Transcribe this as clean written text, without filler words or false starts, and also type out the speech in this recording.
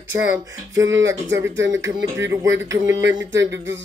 Time, feeling like it's everything that come to be the way to come to make me think that this.